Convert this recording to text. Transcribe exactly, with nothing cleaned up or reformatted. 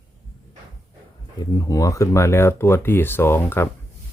เห็นหัวขึ้นมาแล้วตัวที่สองครับ